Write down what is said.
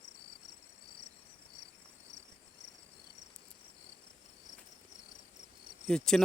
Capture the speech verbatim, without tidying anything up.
ಹೆಚ್ಚಿನ.